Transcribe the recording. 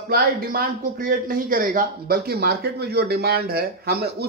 supply demand को create नहीं करेगा, बल्कि मार्केट में जो डिमांड है हमें उस